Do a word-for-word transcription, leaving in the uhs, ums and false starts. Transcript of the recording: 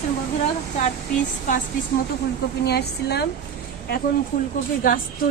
বন্ধুরা, চার পিস পাঁচ পিস মতো ফুলকপি নিয়ে আসছিলাম। এখন ফুলকপির গাছ তো।